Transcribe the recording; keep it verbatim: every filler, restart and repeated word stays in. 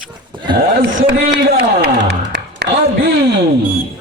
ಸುದೀಗ Abhi.